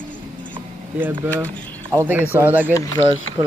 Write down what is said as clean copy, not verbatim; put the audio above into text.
Yeah, bro. I don't think it started that good, so I just put.